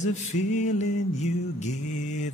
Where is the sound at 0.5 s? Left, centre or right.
Centre.